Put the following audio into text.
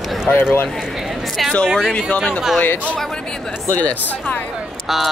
All right, everyone. Sam, so we're going to be filming the voyage. Oh, I want to be in this. Look at this. Hi.